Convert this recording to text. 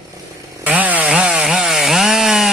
(no speech)